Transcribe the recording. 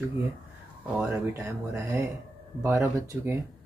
चुकी है और अभी टाइम हो रहा है 12 बज चुके हैं।